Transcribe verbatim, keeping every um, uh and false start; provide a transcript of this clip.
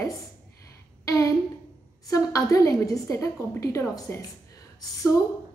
S and some other languages that are competitor of S A S. So